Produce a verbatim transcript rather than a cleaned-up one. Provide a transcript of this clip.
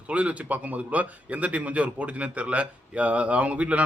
தொழில் வச்சு பார்க்கும்போது கூட எந்த டீம் வந்து அவர் போட்டுச்சுன்னே தெரியல. அவங்க வீட்டில்.